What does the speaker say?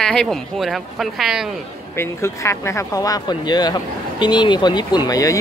ให้ผมพูดนะครับ ค่อนข้างเป็นคึกคักนะครับ เพราะว่าคนเยอะครับ ที่นี่มีคนญี่ปุ่นมาเยอะ